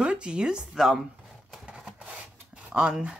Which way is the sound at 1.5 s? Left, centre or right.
Centre.